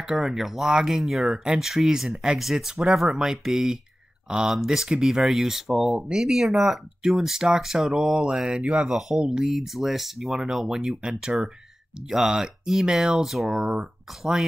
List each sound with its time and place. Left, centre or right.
0.0 s speech: centre
8.8 s speech: centre
9.2 s speech: centre
9.5 s speech: centre
13.6 s speech: right